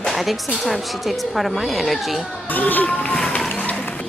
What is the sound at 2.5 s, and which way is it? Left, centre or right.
Speech, left.